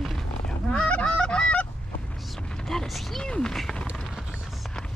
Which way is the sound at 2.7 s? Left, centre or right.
Centre.